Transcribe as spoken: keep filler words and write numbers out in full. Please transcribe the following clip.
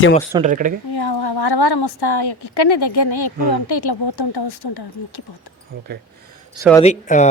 నిత్యం వస్తుంటారు ఇక్కడికి? ఇక వారం వారం వస్తా, ఇక్కడనే దగ్గరనే. ఎప్పుడు అంటే ఇట్లా పోతుంటా వస్తుంటా, ముక్కిపోతా. ఓకే, సో అది.